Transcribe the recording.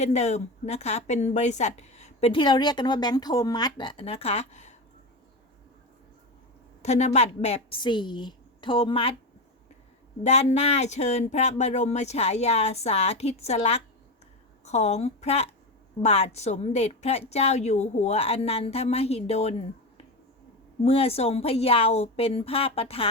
ช่นเดิมนะคะ เป็นบริษัทเป็นที่เราเรียกกันว่าแบงค์โทมัสนะคะ ธนบัตรแบบ4โทมัส ด้านหน้าเชิญพระบรมฉายาสาธิสลักษณ์ ของพระบาทสมเด็จพระเจ้าอยู่หัวอนันทมหิดล เมื่อทรงพระเยาว์เป็นภาพประธ